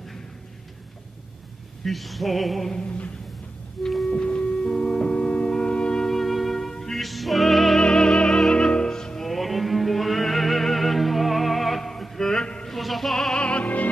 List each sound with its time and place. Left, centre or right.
1.9 s music: centre
2.8 s a sound: left
3.8 s music: centre
4.1 s music: left
6.0 s music: centre
6.7 s music: centre
7.0 s music: centre
7.8 s music: left
9.2 s music: centre
12.6 s music: centre
13.4 s music: left